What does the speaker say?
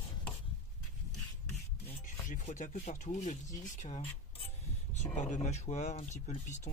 Donc j'ai frotté un peu partout, le disque, support de mâchoire, un petit peu le piston.